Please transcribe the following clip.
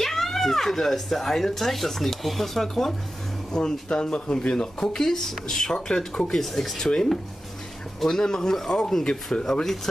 Siehst du, da ist der eine Teig, das sind die Kokosmakronen. Und dann machen wir noch Cookies, Chocolate Cookies Extreme. Und dann machen wir Augengipfel. Aber die